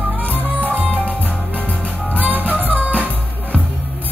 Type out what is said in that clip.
(no speech)